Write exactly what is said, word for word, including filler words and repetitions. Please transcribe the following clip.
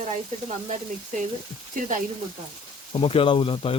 Rice ഇട്ട് നന്നായിട്ട് mix ചെയ്ത് ഇച്ചിരി തൈരും കൊടുത്താൽ നമുക്ക് കേടാവൂല. തൈര്.